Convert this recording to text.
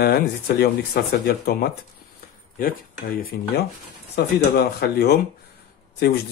زدت اليوم ديك الصلصه ديال الطوماط ياك، ها هي فين هي. صافي دابا نخليهم تيوجد.